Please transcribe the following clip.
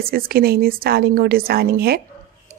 की नई नई स्टाइलिंग और डिज़ाइनिंग है।